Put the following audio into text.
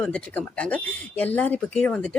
வந்துட்டு இருக்க மாட்டாங்க. எல்லாரும் இப்போ கீழே வந்துட்டு.